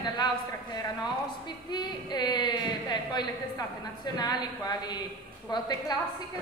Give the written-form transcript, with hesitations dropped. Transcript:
Dall'Austria che erano ospiti e poi le testate nazionali quali Ruote Classiche.